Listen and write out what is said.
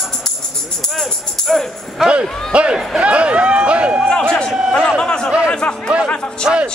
Hey, hey, hey, hey! Pass auf, Joshi, pass auf, mach mal so, mach einfach, mach einfach.